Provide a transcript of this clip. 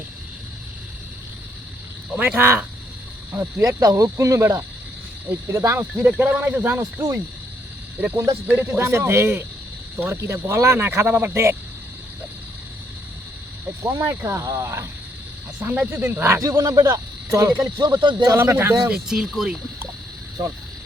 কমায় খা। তুই একটা হোক কোন বেড়া, এই এটা জানোস তুই? এটা কেডা বানাইছে জানোস তুই? এটা কোন দেশে তৈরি তুই জানোস? ওইসে দে, তোর কিটা গলা না খাদা বাবা দেখ। এই কমায় খা। আর সামলাইতে দিন রাখ। কাটিব না বেটা। চল। এটা খালি চলবে, চল। চল আমরা ডান্স চিল করি, চল।